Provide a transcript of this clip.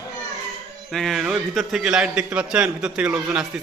দেখেন ওই ভিতর থেকে লাইট দেখতে পাচ্ছেন, ভিতর থেকে লোকজন আসতেছে।